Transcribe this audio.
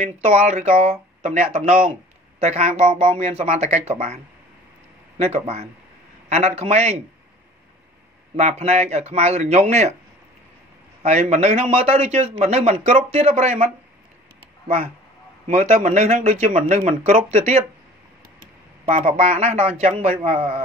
ផ្ទាល់ឬក៏តំណាក់តំណងតែខាងបងបងមានសមត្ថកិច្ចក៏បាននេះក៏បានអាណិតក្មេងបាទភ្នែកខ្មៅរញងនេះហើយមនុស្សហ្នឹងមើលទៅដូចជាមនុស្សមិនគ្រប់ទៀតប្រិយមិត្តបាទមើលទៅមនុស្សហ្នឹងដូចជាមនុស្សមិនគ្រប់ទៅទៀតបាទពិបាកណាស់ដល់អញ្ចឹង។